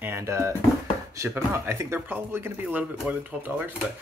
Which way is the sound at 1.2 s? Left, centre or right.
Right.